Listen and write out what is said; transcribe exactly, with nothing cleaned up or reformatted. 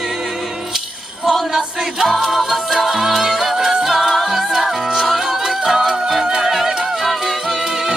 Вона стидалася і не призналася, що любить так мене, як я її.